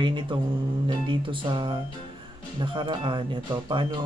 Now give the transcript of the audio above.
Nitong nandito sa nakaraan, ito, paano